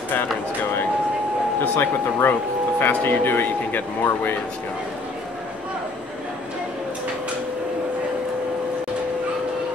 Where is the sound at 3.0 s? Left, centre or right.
Left.